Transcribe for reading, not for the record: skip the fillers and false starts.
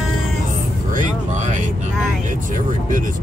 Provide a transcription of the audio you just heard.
Great light. I mean, it's every bit as